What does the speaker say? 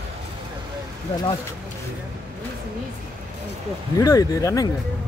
Last video ఇది running.